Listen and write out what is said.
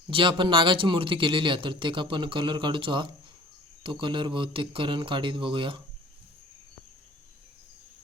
जी आपण नागाची मूर्ती केलेली आहे, तर ते का पण कलर काढूचो हा. तो कलर बहुतेक करण काढीत बघूया.